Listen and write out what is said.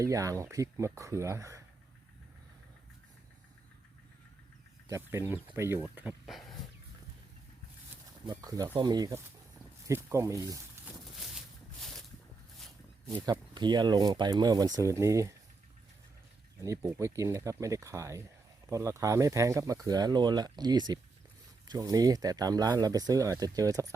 อย่างพริกมะเขือ จะเป็นประโยชน์ครับ มะเขือก็มีครับ พริกก็มี นี่ครับเพียลงไปเมื่อวันซืนนี้ อันนี้ปลูกไว้กินนะครับ ไม่ได้ขายเพราะราคาไม่แพงครับมะเขือโลละ20ช่วงนี้แต่ตามร้านเราไปซื้ออาจจะเจอสัก